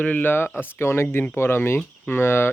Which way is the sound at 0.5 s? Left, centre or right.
Left.